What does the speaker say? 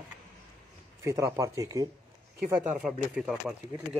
Filtre à particules. كيف تعرف بلي filtre à particules؟ تلقى.